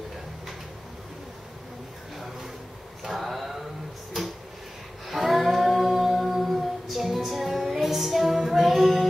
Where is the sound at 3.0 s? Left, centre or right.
Centre.